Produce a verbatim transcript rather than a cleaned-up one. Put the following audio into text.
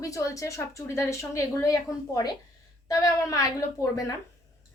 চলছে, সব চুড়িদারের সঙ্গে এগুলোই এখন পরে, তবে আমার মা এগুলো পরবে না।